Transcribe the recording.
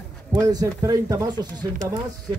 Pueden ser 30 más o 60 más.